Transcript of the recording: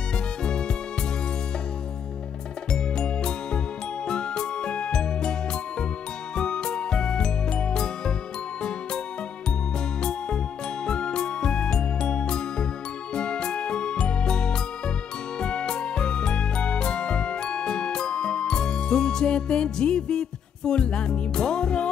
तुमचें तें जिवीत फुलांनी बरो.